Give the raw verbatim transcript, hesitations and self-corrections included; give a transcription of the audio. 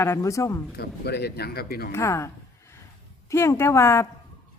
ท่านผู้ชม ครับบ่ได้เฮ็ดหยังครับพี่น้อง ค่ะ เพียงแต่ว่า